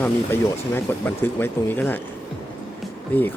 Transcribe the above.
มีประโยชน์ใช่ไหมกดบันทึกไว้ตรงนี้ก็ได้ นี่